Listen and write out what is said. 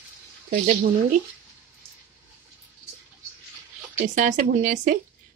थोड़ी देर भूनूंगी। इस तरह से भूनने से।